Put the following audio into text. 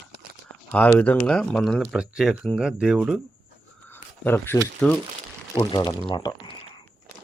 ఆ విధంగా మనల్ని ప్రత్యేకంగా దేవుడు రక్షిస్తూ ఉంటాడనమాట.